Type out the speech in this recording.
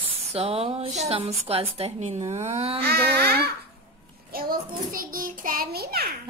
Só estamos quase terminando. Ah, eu vou conseguir terminar.